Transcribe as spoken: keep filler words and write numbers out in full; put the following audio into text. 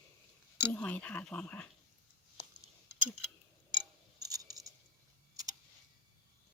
มีหอยทากพร้อมค่ะ